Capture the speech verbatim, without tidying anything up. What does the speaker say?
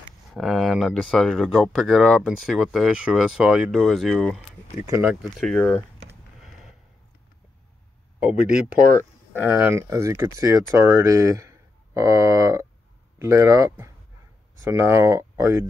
And I decided to go pick it up and see what the issue is. So all you do is you, you connect it to your O B D port, and as you can see, it's already uh, lit up. So now all you